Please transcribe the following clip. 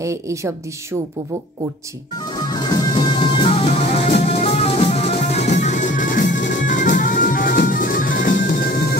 এইসব দৃশ্য উপভোগ করছি।